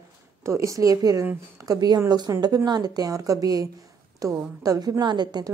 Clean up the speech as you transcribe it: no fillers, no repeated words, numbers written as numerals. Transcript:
तो इसलिए फिर कभी हम लोग सिलेंडर पे बना लेते हैं और कभी तो तवे पे बना लेते हैं। तो।